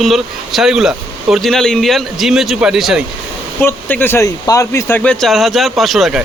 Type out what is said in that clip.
সুন্দর শাড়িগুলা original Indian Jimmy Choo পাটির শাড়ি। প্রত্যেকটা শাড়ি পার পিস থাকবে 4500 টাকায়।